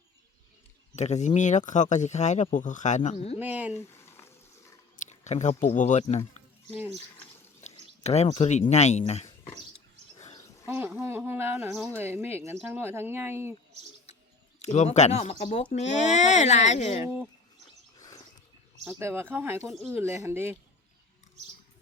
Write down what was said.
แต่ก็สิมีแล้ว เขาก็สิขายแล้ว ผู้เขาขายเนาะ แม่น คันเขาปลูกบ่เบิดนั่น แม่น ก็ได้หมากถั่วดินใหญ่นะ ห้องลาวน่ะ ห้องเอ้ยเมฆนั่นทั้งน้อยทั้งใหญ่ รวมกัน พี่น้อง หมากกระบกนี่ บ่ เขาก็หลายแท้ อยู่ แต่ว่าเขาให้คนอื่นเลยหั่นเด้